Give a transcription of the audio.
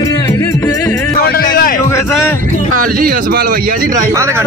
हाल जी, यशपाल भैया जी ड्राइवर।